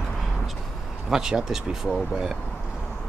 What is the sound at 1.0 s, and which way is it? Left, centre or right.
Speech, centre.